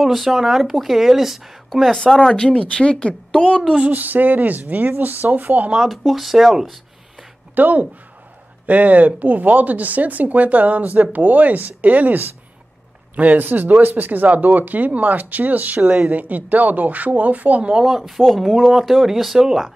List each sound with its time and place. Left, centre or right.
0.0 s a woman's voice: centre
2.1 s a woman's voice: centre
3.9 s speech: right
5.8 s speech: centre
7.5 s speech: right
15.8 s a woman's voice: centre
16.1 s speech: right
17.7 s speech: centre